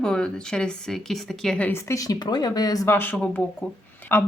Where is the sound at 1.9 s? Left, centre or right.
Left.